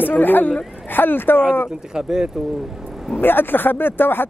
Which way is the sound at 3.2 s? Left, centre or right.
Left.